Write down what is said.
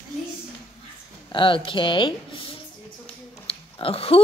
Okay. Who